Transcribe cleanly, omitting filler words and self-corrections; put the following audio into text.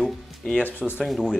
E as pessoas estão em dúvida.